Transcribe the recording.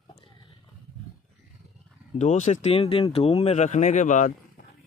2 से 3 दिन धूप में रखने के बाद।